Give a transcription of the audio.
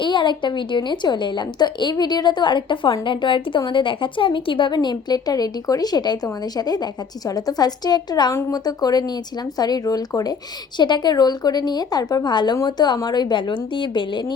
এই আর একটা ভিডিও নিয়ে চলে এলাম। তো এই ভিডিওটা তো আরেকটা ফন্ড্যান্ট আর কি তোমাদের দেখাচ্ছে, আমি কিভাবে নেম প্লেটটা রেডি করি সেটাই তোমাদের সাথে দেখাচ্ছি। চলো, তো ফার্স্টে একটা রাউন্ড মতো করে নিয়েছিলাম, সরি রোল করে, সেটাকে রোল করে নিয়ে তারপর ভালো মতো আমার ওই বেলুন দিয়ে বেলে নিয়ে।